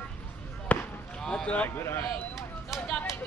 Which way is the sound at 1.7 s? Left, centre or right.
Left.